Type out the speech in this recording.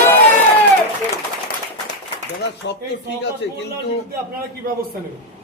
দাদা, সব তো ঠিক আছে, কিন্তু আপনারা কি ব্যবস্থা নেবেন?